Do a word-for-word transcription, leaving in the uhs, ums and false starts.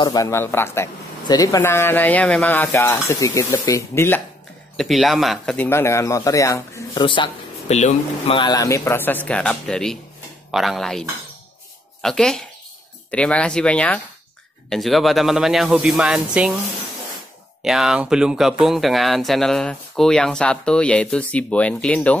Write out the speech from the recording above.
Korban malpraktek. Jadi penanganannya memang agak sedikit lebih dilek, lebih lama ketimbang dengan motor yang rusak belum mengalami proses garap dari orang lain. Oke, terima kasih banyak. Dan juga buat teman-teman yang hobi mancing yang belum gabung dengan channelku yang satu, yaitu si Boen Klintung.